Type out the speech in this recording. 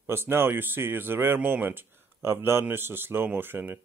But now you see it's a rare moment. I've done this in slow motion.